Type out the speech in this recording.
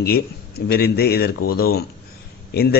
விரிந்து இதற்கு உதவும். இந்த.